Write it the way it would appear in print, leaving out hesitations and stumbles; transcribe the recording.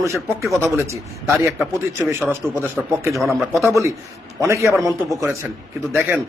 মানুষের পক্ষে কথা বলেছি, তারই একটা প্রতিচ্ছবি স্বরাষ্ট্র উপদেষ্টার পক্ষে যখন আমরা কথা বলি, অনেকেই আবার মন্তব্য করেছেন। কিন্তু দেখেন।